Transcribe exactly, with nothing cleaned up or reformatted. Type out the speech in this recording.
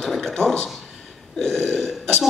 quatre-vingt-quatorze. Euh, à ce